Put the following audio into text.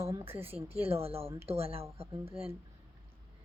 คือสิ่งที่หล่อหลอมตัวเราค่ะเพื่อนๆ